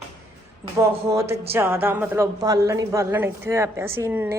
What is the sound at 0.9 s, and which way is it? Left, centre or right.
A woman's voice, centre.